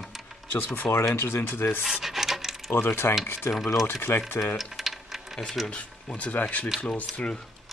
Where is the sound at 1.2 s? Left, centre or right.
Left.